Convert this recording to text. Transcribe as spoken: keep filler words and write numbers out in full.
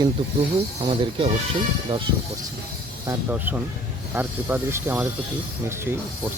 কিন্তু প্রভু আমাদেরকে অবশ্যই দর্শন করছেন। তার দর্শন, তার কৃপাদৃষ্টি আমাদের প্রতি নিশ্চয়ই পড়ছে।